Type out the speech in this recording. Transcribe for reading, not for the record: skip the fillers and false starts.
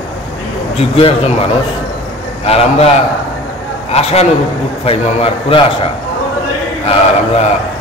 যোগ্য একজন মানুষ। আর আমরা আশানুরূপ ভোট পাইমু, আমার পুরা আশা। আর আমরা